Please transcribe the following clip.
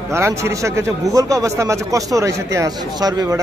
धरान छिरिसकेको भूगोलको अवस्थामा चाहिँ कस्तो रहेछ त्यहाँ सर्वेबाट?